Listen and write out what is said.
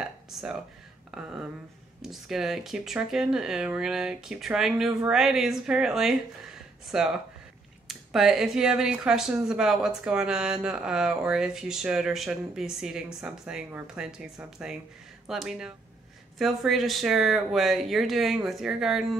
So I'm just gonna keep trucking, and we're gonna keep trying new varieties apparently. So, but if you have any questions about what's going on, or if you should or shouldn't be seeding something or planting something, let me know. Feel free to share what you're doing with your garden.